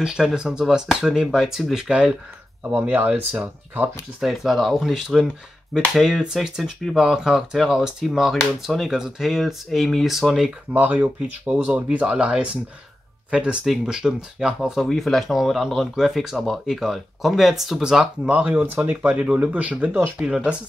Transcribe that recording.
Tischtennis und sowas ist für nebenbei ziemlich geil. Aber mehr als, ja, die Cartridge ist da jetzt leider auch nicht drin. Mit Tails, 16 spielbare Charaktere aus Team Mario und Sonic, also Tails, Amy, Sonic, Mario, Peach, Bowser und wie sie alle heißen. Fettes Ding bestimmt. Ja, auf der Wii vielleicht nochmal mit anderen Graphics, aber egal. Kommen wir jetzt zu besagten Mario und Sonic bei den Olympischen Winterspielen. Und das ist